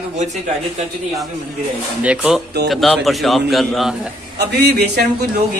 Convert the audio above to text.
बहुत से टॉयलेट करते थे, यहाँ पे मंदिर है। देखो तो गधा पेशाब कर रहा है। अभी भी बेशर्म कुछ लोग।